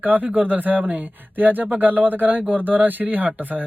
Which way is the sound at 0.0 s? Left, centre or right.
Right.